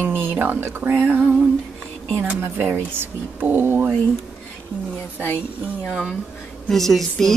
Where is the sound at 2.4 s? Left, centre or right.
Right.